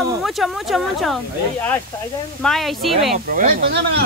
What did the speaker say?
Mucho, mucho, mucho. Vaya, ahí sí ve.